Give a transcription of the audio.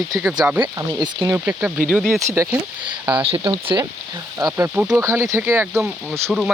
থেকে যাবে। আমি স্ক্রিনের উপরে একটা ভিডিও দিয়েছি, দেখেন। সেটা হচ্ছে আপনার পটুয়াখালী থেকে একদম শুরু।